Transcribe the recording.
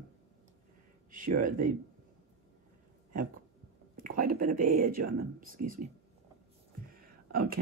Sure, they have quite a bit of edge on them. Excuse me. Okay.